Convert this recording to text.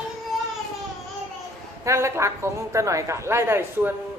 งานหลักๆของตาหน่อยกะรายได้ส่วน